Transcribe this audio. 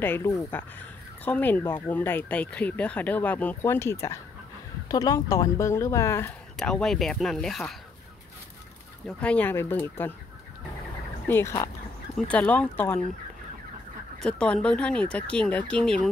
ใดรู้ก็คอมเมนต์บอกบุ๋มได้ใต้คลิปเด้อค่ะเด้อ ว่าบุ๋มควรที่จะทดลองตอนเบิ่งหรือว่าจะเอาไว้แบบนั้นเลยค่ะ เดี๋ยวพาย่างไปเบิ่งอีกก่อน นี่ค่ะ บุ๋มจะลองตอน จะตอนเบิ่งทางนี้จักกิ่ง เดี๋ยวกิ่งนี้บุ๋ม